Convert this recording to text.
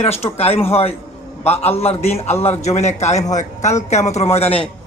রাষ্ট্র কায়েম হয় বা আল্লাহর দিন আল্লাহর জমিনে কায়েম হয়, কাল কিয়ামতের ময়দানে।